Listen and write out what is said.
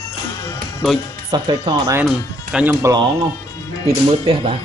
ដូចសិស្សក្រីក្រដែរហ្នឹងកាលខ្ញុំប្រឡងគឺទៅមើលផ្ទះតា។